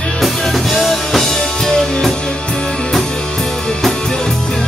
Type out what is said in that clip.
(no speech)